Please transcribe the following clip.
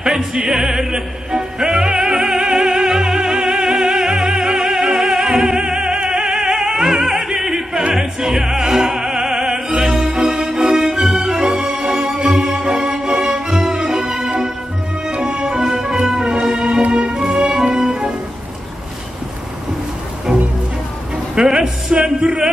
Pensier. Di pensier. È sempre.